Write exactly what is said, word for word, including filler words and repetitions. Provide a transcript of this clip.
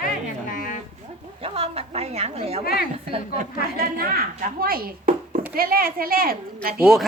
จะว่ามันไปหยังแล้ว ซื้อก็พัฒนา กะห้อยเซเล่เซเล่กะดี โอ้